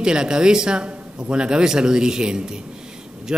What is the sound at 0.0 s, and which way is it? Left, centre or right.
A man's voice, centre.